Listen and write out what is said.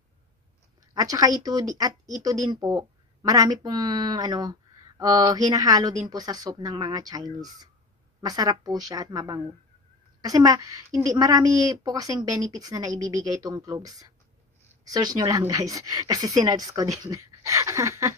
At saka ito din po, marami pong hinahalo din po sa soup ng mga Chinese. Masarap po siya at mabango. Kasi marami po kasing benefits na naibibigay itong cloves. Search nyo lang guys, kasi sinearch ko din.